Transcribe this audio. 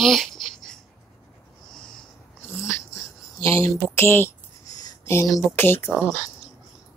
Yan ang bouquet. Ayan ang bouquet ko. Oh.